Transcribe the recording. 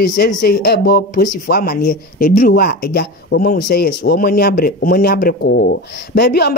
Sɛnsɛn ɛbɔ polisifoɔ amaneɛ na eduru hɔ a, agya, wɔn ahu sɛ yes, wɔn ani abere, wɔn ani abere kɔɔ baabi a wɔn.